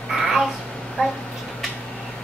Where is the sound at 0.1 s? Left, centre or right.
Centre.